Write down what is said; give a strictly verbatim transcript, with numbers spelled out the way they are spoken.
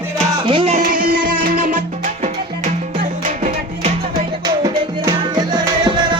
ఎల్లరా ఎల్లరా అన్న.